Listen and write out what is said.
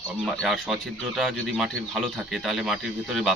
আর সছিদ্রতা যদি মাটির ভালো থাকে তাহলে মাটির ভেতরে।